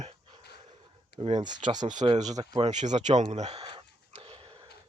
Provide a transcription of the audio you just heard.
Więc czasem sobie, że tak powiem, się zaciągnę.